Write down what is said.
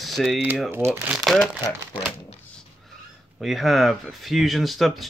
See what the third pack brings. We have Fusion Stub